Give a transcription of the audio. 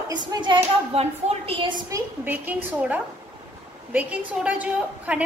इसमें जाएगा 1/4 TSP baking soda. Baking soda जो खाने